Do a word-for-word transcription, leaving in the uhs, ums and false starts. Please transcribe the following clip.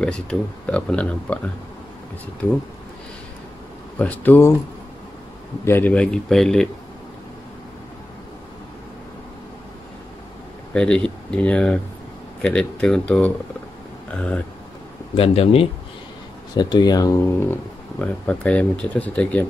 Kat situ tak apa nak nampak lah kat situ. Lepas tu dia ada bagi pilot pilot dia punya karakter untuk uh, Gundam ni. Satu yang pakaian macam tu, satu lagi yang